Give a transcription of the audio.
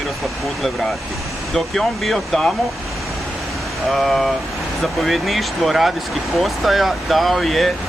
Miroslav Kutle vrati. Dok je on bio tamo, zapovjedništvo radijskih postaja dao je